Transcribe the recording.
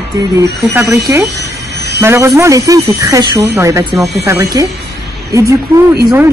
C'était des préfabriqués. Malheureusement, l'été, il fait très chaud dans les bâtiments préfabriqués. Et du coup, ils ont eu